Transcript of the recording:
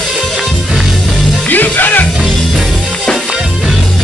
You better.